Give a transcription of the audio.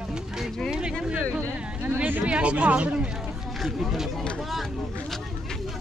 Belli bir yaş kaldırmıyor.